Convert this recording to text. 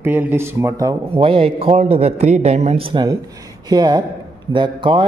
PLD Simota. Why I called the three-dimensional? Here the